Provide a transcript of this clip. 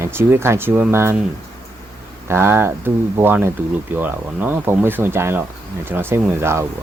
ชีวิตใครชีวิตมัน ဒါကသူ့ဘဝနဲ့သူလို့ပြောတာပေါ့နော်။ผมไม่สนใจหรอกကျွန်တော်စိတ်ဝင်စားဘူးပေါ့။